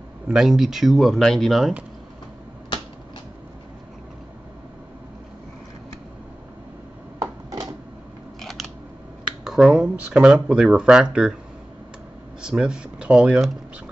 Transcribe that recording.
92 of 99. Chromes coming up with a refractor. Smith, Talia.